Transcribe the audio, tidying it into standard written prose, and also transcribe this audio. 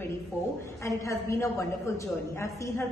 24, and it has been a wonderful journey. I've seen her